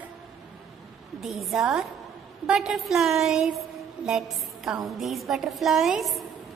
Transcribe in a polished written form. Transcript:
These are butterflies. Let's count these butterflies.